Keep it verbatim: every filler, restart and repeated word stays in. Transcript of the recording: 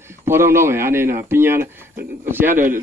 普通拢会按呢啦，边仔有时就。